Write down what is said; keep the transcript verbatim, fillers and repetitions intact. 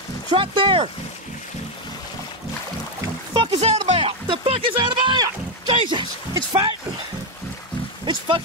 It's right there. Fuck is that about? The fuck is that about? Jesus, it's fighting. It's fucking.